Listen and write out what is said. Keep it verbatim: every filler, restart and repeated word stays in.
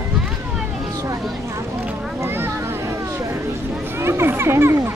You can stand there.